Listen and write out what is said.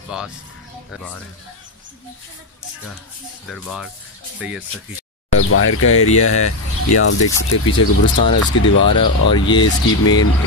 अब्बास दरबार है, दरबार सैयद सखी। बाहर का एरिया है, ये आप देख सकते हैं, पीछे कब्रिस्तान है, उसकी दीवार है और ये इसकी मेन।